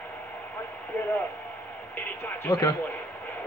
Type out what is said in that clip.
Get up. And he dodges Okay. that one.